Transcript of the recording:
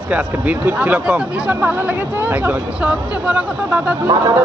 আজকে ভিড় ছিল কম। ভীষণ ভালো লেগেছে। একদম। সবচেয়ে বড় কথা দাদা দুই।